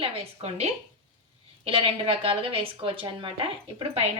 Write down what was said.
ఇలా వేసుకోండి. ఇలా రెండు రకాలుగా వేసుకోవచ్చు అనమాట. ఇప్పుడు పైన.